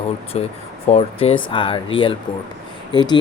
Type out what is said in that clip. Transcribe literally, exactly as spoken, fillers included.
হচ্ছে ফর্ট্রেস আর real port. এটি।